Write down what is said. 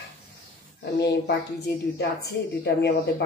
আমি বাকি যে দুইটা আছে, দুইটা আমি আমাদের।